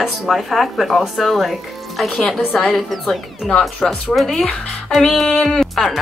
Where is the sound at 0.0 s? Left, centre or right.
Centre.